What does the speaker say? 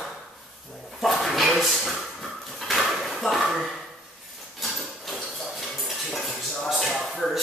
Like, fuck you, boys. Fuck her. Fucking take the exhaust off first.